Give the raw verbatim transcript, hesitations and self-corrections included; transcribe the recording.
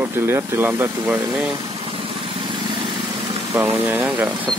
Kalau dilihat di lantai dua ini bangunannya nggak.